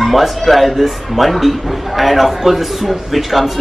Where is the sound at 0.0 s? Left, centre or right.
Centre.